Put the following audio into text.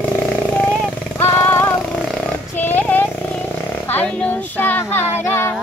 ఆవుతు చేసి కలుషహర.